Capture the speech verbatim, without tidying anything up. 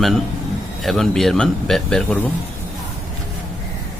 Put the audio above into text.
মান এবং বি এর মান বের করব।